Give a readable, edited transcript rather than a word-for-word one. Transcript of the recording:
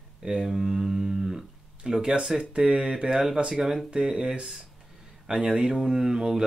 Lo que hace este pedal básicamente es añadir un modulador.